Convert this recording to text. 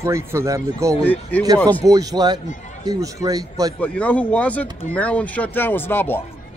Great for them, the goalie. Kid from Boys Latin, he was great. But you know who wasn't? Who Maryland shut down was Knobloch.